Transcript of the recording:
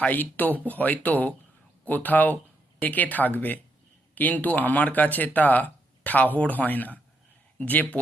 সাহিত্য হয়তো কোথাও থেকে থাকবে, কিন্তু আমার কাছে তা ঠাহর হয় না যে।